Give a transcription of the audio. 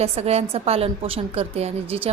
सगळ्यांचं पालनपोषण करते आणि जिच्या.